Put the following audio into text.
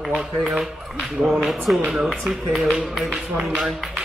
1 KO. Going on 2-0, 2 KO, April 29th.